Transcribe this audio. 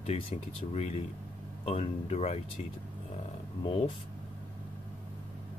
I do think it's a really underrated morph.